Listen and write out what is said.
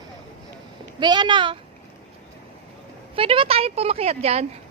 Be, ano? Pwede ba tayo pumakyat dyan?